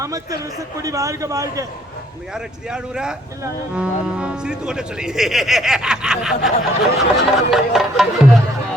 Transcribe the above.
அமைச்சர் விஷக்கொடி வாழ்க வாழ்க. உன்னை யார் அடிச்சது? யார் ஊரா? சிரித்து கொண்டே சொல்லி.